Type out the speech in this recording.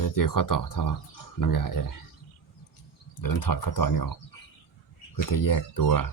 จะเจอข้อต่อท่อน้ำยาแอร์ เดี๋ยวต้องถอดข้อต่อนี้ออก เพื่อจะแยกตัว